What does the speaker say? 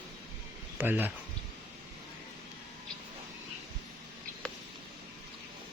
Pala.